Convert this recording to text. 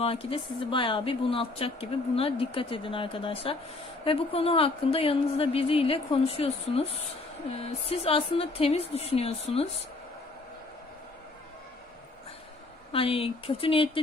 Belki de sizi bayağı bir bunaltacak gibi, buna dikkat edin arkadaşlar. Ve bu konu hakkında yanınızda biriyle konuşuyorsunuz. Siz aslında temiz düşünüyorsunuz. Hani kötü niyetli.